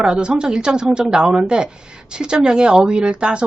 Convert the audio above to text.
성적 일정 성적 나오는데 7.0의 어휘를 따서.